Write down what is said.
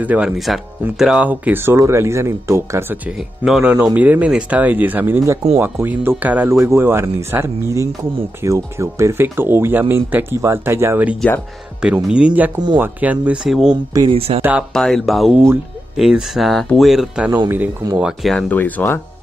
De barnizar, un trabajo que solo realizan en Tocars HG. No, no, no, mírenme en esta belleza, miren ya cómo va cogiendo cara luego de barnizar, miren cómo quedó, quedó perfecto. Obviamente aquí falta ya brillar, pero miren ya cómo va quedando ese bumper, esa tapa del baúl, esa puerta, no, miren cómo va quedando eso, ¿ah?